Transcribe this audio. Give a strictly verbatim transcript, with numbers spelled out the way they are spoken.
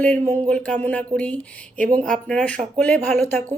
মঙ্গল কামনা করি এবং আপনারা সকলে ভালো থাকুন।